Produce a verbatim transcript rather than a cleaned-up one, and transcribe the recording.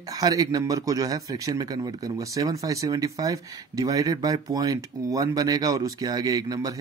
हर एक नंबर को जो है फ्रैक्शन में कन्वर्ट करूंगा। Seven five seventy five divided by point one बनेगा और उसके आगे एक नंबर है।